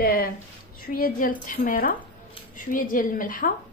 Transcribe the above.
شوية ديال التحميره، شوية ديال الملحة.